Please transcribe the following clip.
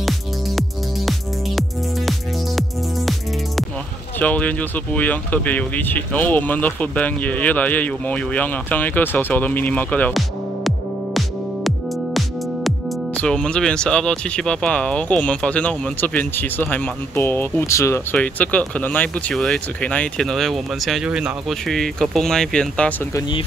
哇，教练就是不一样，特别有力气。然后我们的 food bank 也越来越有模有样啊，像一个小小的 mini market 了。所以我们这边 set up 到七七八八哦。不过我们发现到我们这边其实还蛮多物资的，所以这个可能耐不久嘞，只可以那一天的嘞。我们现在就会拿过去格崩那一边，大神跟衣。